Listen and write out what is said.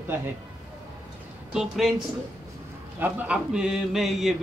है। तो फ्रेंड्स, अब आप मैं ये।